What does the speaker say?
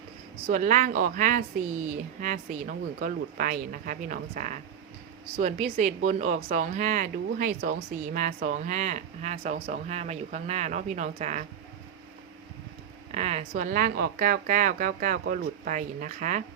ส่วนล่างออก54 54น้องวึงก็หลุดไปนะคะ พี่น้องจ๋า ส่วนพิเศษบนออก25ดูให้24มา25 5225มาอยู่ข้างหน้าเนาะพี่น้องจ๋า ส่วนล่างออก99 99ก็หลุดไปนะคะ